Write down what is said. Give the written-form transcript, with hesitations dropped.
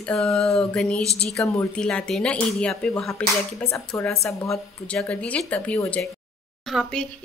गणेश जी का मूर्ति लाते हैं ना एरिया पे, वहाँ पे जाके बस आप थोड़ा सा बहुत पूजा कर दीजिए, तभी हो जाएगा। यहाँ पे।